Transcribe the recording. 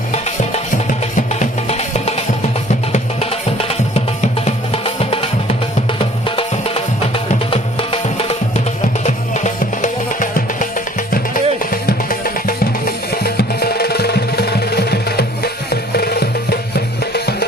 (no speech)